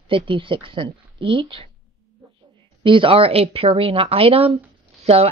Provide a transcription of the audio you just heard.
56 cents each. These are a Purina item, so